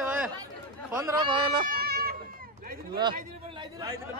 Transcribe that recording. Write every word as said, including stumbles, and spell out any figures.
पन्ध्र भयो। ल ल।